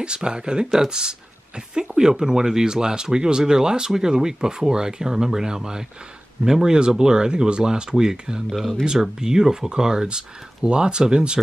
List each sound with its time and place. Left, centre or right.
0.0 s speech: right
8.5 s speech: centre
8.8 s speech: centre